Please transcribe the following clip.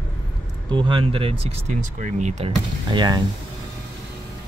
216 square meter. Ayan.